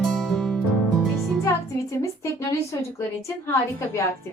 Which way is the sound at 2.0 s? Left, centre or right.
Centre.